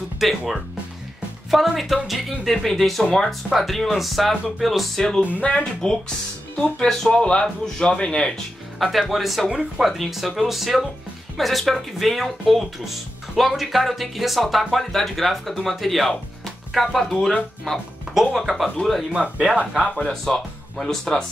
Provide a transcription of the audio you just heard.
Terror. Falando então de Independência ou Mortes, quadrinho lançado pelo selo Nerd Books do pessoal lá do Jovem Nerd. Até agora esse é o único quadrinho que saiu pelo selo, mas eu espero que venham outros. Logo de cara eu tenho que ressaltar a qualidade gráfica do material. Capa dura, uma boa capa dura e uma bela capa, olha só, uma ilustração.